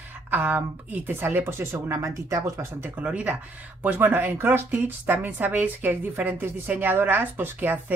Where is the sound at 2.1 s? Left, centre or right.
Right.